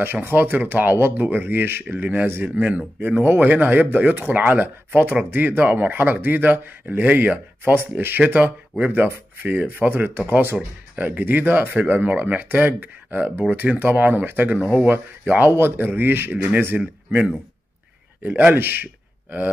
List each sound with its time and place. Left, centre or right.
0.0 s speech: right
18.2 s speech: right